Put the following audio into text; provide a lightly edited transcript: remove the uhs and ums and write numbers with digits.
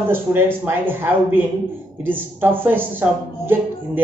Of the students might have been it is toughest subject in.